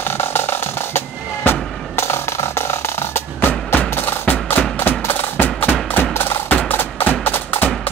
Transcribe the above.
(no speech)